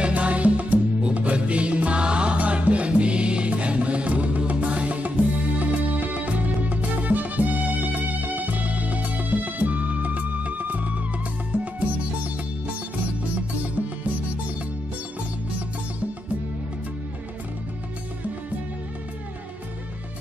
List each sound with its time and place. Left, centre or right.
0.1 s music: right
11.5 s music: right